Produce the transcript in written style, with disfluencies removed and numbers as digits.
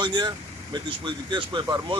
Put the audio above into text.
Χρόνια με τις πολιτικές που εφαρμόζονται.